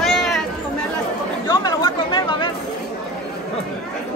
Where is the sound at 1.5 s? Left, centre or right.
Centre.